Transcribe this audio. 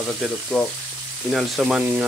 Kakabsat, inalseman nga.